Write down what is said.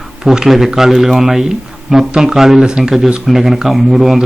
పోస్టులు అయితే ఖాళీలుగా ఉన్నాయి. మొత్తం ఖాళీల సంఖ్య చూసుకుంటే కనుక 300.